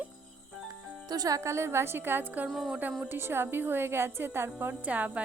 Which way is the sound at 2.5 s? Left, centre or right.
Centre.